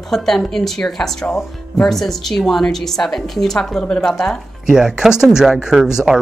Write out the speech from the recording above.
Put them into your Kestrel versus G1 or G7. Can you talk a little bit about that? Yeah, custom drag curves are